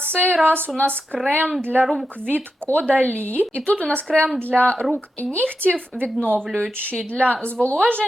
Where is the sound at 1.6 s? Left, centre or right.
Right.